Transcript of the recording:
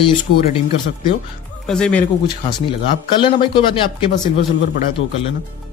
इसको रिडीम कर सकते हो। वैसे मेरे को कुछ खास नहीं लगा, आप कर लेना भाई, कोई बात नहीं, आपके पास सिल्वर सिल्वर पड़ा है तो कर लेना।